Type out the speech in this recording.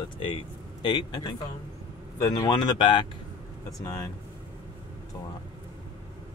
That's 8. 8, I think. Phone. Then the one in the back, that's 9. That's a lot.